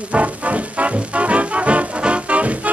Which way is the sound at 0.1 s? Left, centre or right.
Right.